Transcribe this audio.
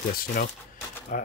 this, you know.